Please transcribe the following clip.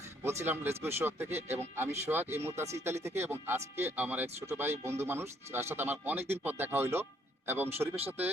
বলছিলাম let's go সোহাগ থেকে, এবং আমি সোহাগ এই মুহূর্তে আছি ইতালি থেকে। এবং আজকে আমার এক ছোট ভাই বন্ধু মানুষ, তার সাথে আমার অনেকদিন পর দেখা হইলো এবং শরীফের সাথে।